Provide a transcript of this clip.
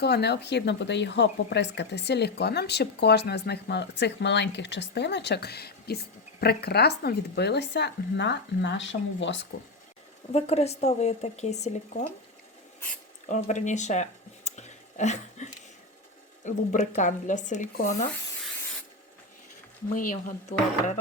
Необхідно буде його поприскати силіконом, щоб кожна з цих маленьких частиночок прекрасно відбилася на нашому воску. Використовую такий силікон, верніше, лубрикант для силікона. Ми його добре